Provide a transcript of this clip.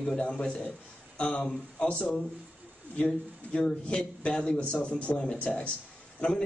Go down with it. Also, you're hit badly with self-employment tax. And I'm going to